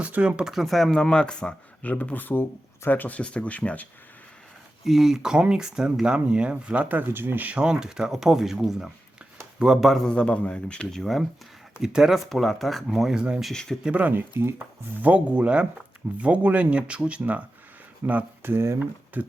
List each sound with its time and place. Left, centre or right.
0.0 s speech: right
0.4 s speech: centre
0.9 s speech: centre
4.9 s speech: centre
6.8 s speech: right
7.5 s speech: centre
10.1 s speech: centre
11.0 s speech: centre
11.8 s speech: centre
13.5 s speech: centre
13.8 s speech: right
18.5 s speech: right
18.8 s speech: right